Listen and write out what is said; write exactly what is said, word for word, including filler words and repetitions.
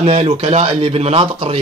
الوكلاء اللي بالمناطق الريفية.